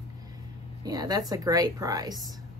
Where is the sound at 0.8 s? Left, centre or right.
Centre.